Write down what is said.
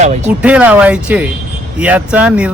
कुठे लावायचे याचा निर्णय.